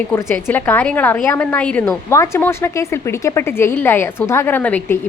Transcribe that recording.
കുറിച്ച് ചില കാര്യങ്ങൾ അറിയാമെന്നായിരുന്നു വാച്ച് മോഷണ കേസിൽ പിടിക്കപ്പെട്ട് ജയിലിലായ സുധാകർ എന്ന വ്യക്തി.